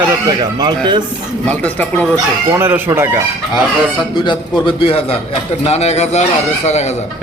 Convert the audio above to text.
1000 টাকা। মাল্টেস? মাল্টেসটা 1500। 1500 টাকা। আর রেসার দুইটা পড়বে 2000, একটা নান 1000 আর রেসার 1000।